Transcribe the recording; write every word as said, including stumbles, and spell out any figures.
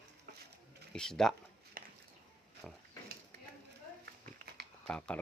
Isda. Kakar.